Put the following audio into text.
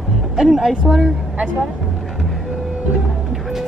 And an ice water? Ice water?